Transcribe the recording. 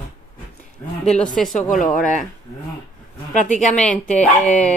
dello stesso colore. Praticamente.